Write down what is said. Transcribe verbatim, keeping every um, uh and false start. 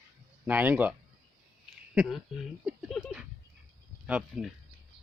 หนายังกว่า ครับนี่